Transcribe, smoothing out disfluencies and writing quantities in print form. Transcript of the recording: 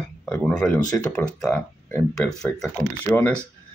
Algunos rayoncitos, pero está en perfectas condiciones.